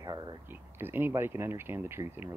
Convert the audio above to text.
Hierarchy, because anybody can understand the truth in